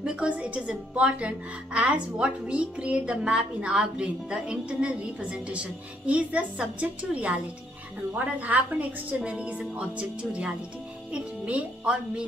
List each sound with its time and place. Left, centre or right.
0.0 s a woman's voice: right